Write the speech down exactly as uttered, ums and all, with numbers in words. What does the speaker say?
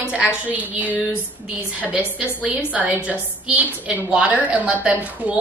To actually use these hibiscus leaves that I just steeped in water and let them cool.